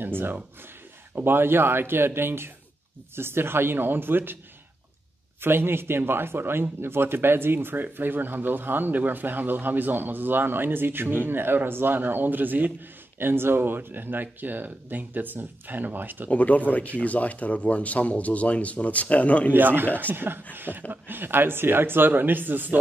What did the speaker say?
Un soo. Oba jo, ekj denkj, daut es dit hia eene Auntwuat. Veleicht nich dän Wajch, waut de beid Sieden veleicht wudden haben wullt haben. Dee wudden veleicht haben wullt haben, wie sellen mau soo aun eene Sied schmieten, ooda soo aun de aundre Sied. Un soo, un ekj denkj, daut es een feina Wajch, daut Oba daut, waut ekj hia jesajcht hab, daut woaren some aul soo seenen, aus wan daut soo aun eene Sied es. Ekj saj daut nich soo,